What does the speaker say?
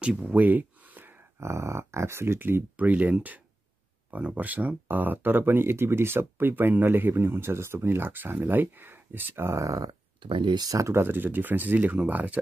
Way, absolutely brilliant भन्नुपर्छ। तर पनि यति विधि सबै पोइन्ट नलेखे पनि हुन्छ जस्तो पनि लाग्छ हामीलाई। यस तपाईँले सातवटा जति डिफ्रेन्सेसै लेख्नु भएको रहेछ।